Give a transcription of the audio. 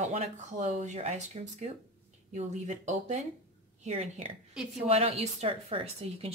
Don't want to close your ice cream scoop. You will leave it open here and here. So why don't you start first so you can